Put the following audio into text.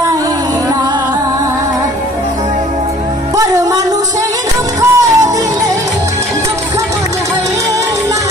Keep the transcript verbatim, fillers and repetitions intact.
পর মানুষের দুঃখ দিলে দুঃখ মনে হয় না।